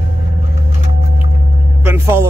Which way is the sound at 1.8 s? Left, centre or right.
Centre.